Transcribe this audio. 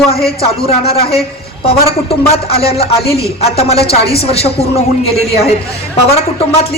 आहे, चालू राहणार आहे. पवार कुटुंबात आलेली आता मला 40 वर्ष पूर्ण होऊन गेलेली आहेत. पवार कुटुंबातली.